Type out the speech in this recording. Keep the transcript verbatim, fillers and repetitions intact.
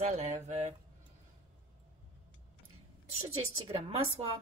Zalewy. trzydzieści gram masła.